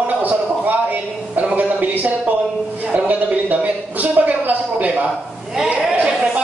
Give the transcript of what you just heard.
Kung saan ako kakain, ano magandang bilhin cellphone, ano magandang bilhin damit. Gusto niyo ba ganung klase problema? Yes! Siyempre,